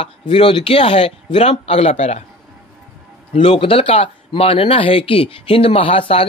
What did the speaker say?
विरोध किया है। विराम। अगला पैरा। लोकदल का मानना है कि हिंद महासागर।